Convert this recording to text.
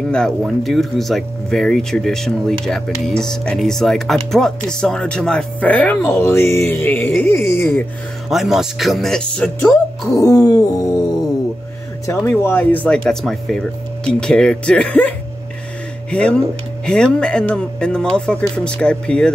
That one dude who's like very traditionally Japanese, and he's like, I brought dishonor to my family. I must commit Sudoku. Tell me why he's like, that's my favorite fucking character. Him and the motherfucker from Skypiea.